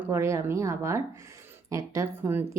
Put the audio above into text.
পরে আমি আবার একটা খুন্তি।